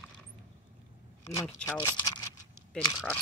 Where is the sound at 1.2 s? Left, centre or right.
Centre.